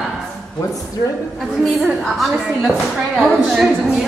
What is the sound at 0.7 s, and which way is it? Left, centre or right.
Speech, left.